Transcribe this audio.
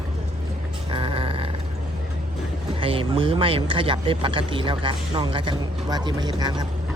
ให้มือไม้มันขยับได้ปกติแล้วครับน้องก็จังว่าที่มาเฮ็ดงานครับ